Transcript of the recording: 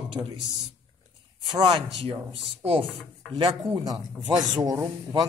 Boundaries, frontiers of lacuna vasorum,